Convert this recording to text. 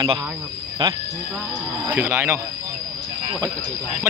นบ่ หลายครับ ฮะ ถืกหลาย ถืกหลายเนาะ โอ้ย ก็ถืกหลาย มั